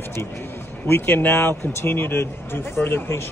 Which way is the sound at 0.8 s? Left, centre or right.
Left.